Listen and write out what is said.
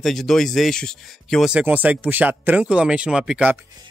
De dois eixos que você consegue puxar tranquilamente numa picape.